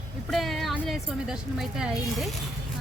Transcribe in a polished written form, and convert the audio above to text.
ఇప్పుడే ఆంజనేయ స్వామి దర్శనం అయితే అయింది.